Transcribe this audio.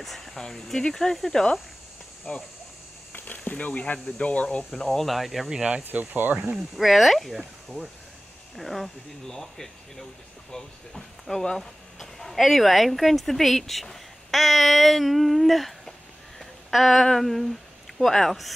Did you close the door? Oh. You know, we had the door open all night, every night so far. Really? Yeah, of course. Oh. We didn't lock it, you know, we just closed it. Oh well. Anyway, I'm going to the beach and what else?